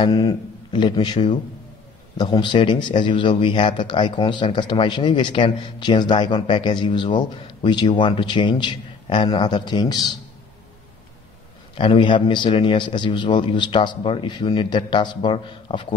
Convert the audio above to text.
And let me show you the home settings. As usual, we have the icons and customization. You guys can change the icon pack as usual, which you want to change, and other things. And we have miscellaneous as usual. Use taskbar if you need that taskbar. Of course.